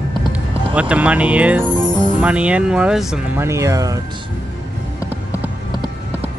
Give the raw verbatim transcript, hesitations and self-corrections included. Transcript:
What the money is, money in was and the money out.